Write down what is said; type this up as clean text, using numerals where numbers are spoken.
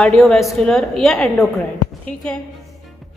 Cardiovascular या endocrine, ठीक है।